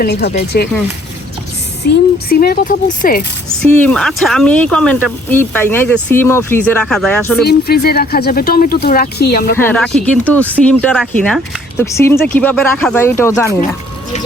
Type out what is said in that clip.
এইভাবে যে সিমের কথা বলছে। সিম, আচ্ছা আমি এই কমেন্টটা পাই নাই যে সিমও ফ্রিজে রাখা যায় আসলে। সিম ফ্রিজে রাখা যাবে, টমেটো তো রাখি আমরা। হ্যাঁ রাখি, কিন্তু সিমটা রাখি না। তো সিম যে কিভাবে রাখা যায় ওইটাও জানি না।